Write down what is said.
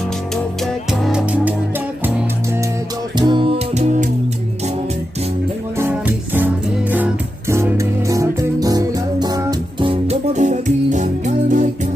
Desde que tú te fuiste yo solo tengo la camisa negra, negra tengo el alma, como tu bebida, calma y.